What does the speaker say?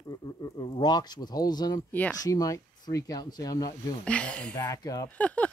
rocks with holes in them, she might freak out and say, I'm not doing it, and back up.